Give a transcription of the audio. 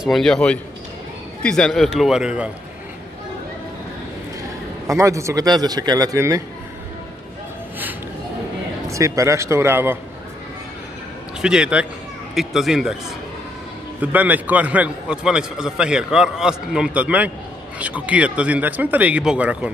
Azt mondja, hogy 15 lóerővel. A nagy buszokat ezzel se kellett vinni. Szépen restaurálva. És figyeljétek, itt az Index. Tehát benne egy kar, meg ott van az a fehér kar, azt nyomtad meg, és akkor kijött az Index, mint a régi bogarakon.